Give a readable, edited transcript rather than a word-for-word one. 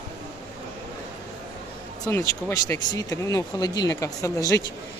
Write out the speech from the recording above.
Сонечко, бачите, як світить, воно в холодильниках все лежить.